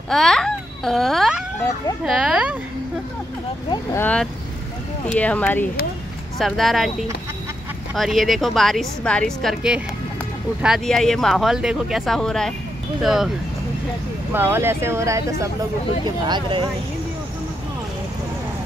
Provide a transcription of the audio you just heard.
ये हमारी सरदार आंटी। और ये देखो बारिश बारिश करके उठा दिया। ये माहौल देखो कैसा हो रहा है। तो माहौल ऐसे हो रहा है तो सब लोग उठ उठ के भाग रहे हैं।